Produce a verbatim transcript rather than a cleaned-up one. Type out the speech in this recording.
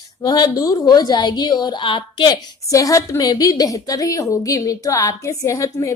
वह दूर हो जाएगी और आपके सेहत में भी बेहतरी होगी। मित्रों, आपके सेहत में।